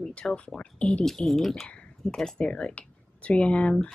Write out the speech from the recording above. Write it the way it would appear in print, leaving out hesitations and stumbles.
Retail for 88 because they're like 3M.